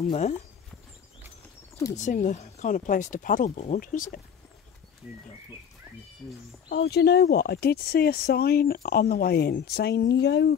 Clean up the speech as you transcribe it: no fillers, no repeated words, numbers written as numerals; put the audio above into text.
There. Doesn't seem the kind of place to paddleboard, does it? Oh, do you know what? I did see a sign on the way in saying yoga.